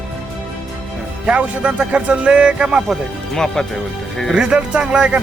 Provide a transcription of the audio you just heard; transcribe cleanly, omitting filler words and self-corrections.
ह्या औषधांचा खर्च लय का माफत आहे? मापात आहे बोलतो हे. रिझल्ट चांगला आहे का?